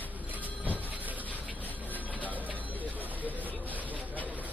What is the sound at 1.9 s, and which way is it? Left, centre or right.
Music, left.